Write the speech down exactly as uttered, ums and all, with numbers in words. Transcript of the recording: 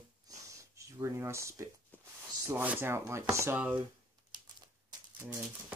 She's really nice. Bit slides out like so, and then.